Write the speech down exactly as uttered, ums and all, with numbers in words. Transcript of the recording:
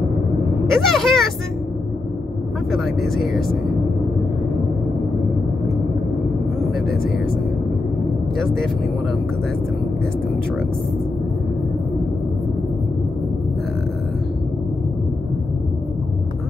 Is that Harrison? I feel like that's Harrison. I don't know if that's Harrison. That's definitely one of them, because that's them, that's them trucks. Uh, I